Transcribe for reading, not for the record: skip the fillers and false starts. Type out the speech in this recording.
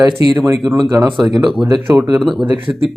കാഴ്ച ഈ ഒരു മണിക്കൂറിലും കാണാൻ സാധിക്കുന്നുണ്ട്. 1 ലക്ഷം വോട്ട് കടന്ന് 1 ലക്ഷത്തി